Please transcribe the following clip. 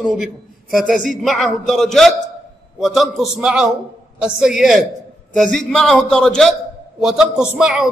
ذنوبكم، فتزيد معه الدرجات وتنقص معه السيئات، تزيد معه الدرجات وتنقص معه.